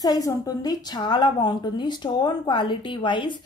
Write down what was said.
Size ఉంటుంది, చాలా బాగుంటుంది. Stone quality wise.